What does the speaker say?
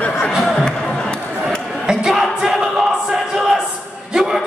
And goddamn it, Los Angeles, you were